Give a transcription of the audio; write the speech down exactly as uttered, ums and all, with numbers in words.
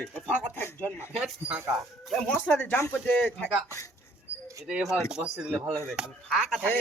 ফাঁকা থাক জন। ফাঁকা। মশলা দিয়ে জাম করে দে। ফাঁকা। এটা এভাবে বসে দিলে ভালো হবে। ফাঁকা থাক।